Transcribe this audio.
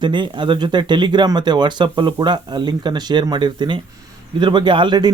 ಅದ್ರ ಜೊತೆ ಟೆಲಿಗ್ರಾಮ್ ಮತ್ತು ವಾಟ್ಸಪ್ಪಲ್ಲೂ ಕೂಡ ಲಿಂಕನ್ನು ಶೇರ್ ಮಾಡಿರ್ತೀನಿ. ಇದ್ರ ಬಗ್ಗೆ ಆಲ್ರೆಡಿ.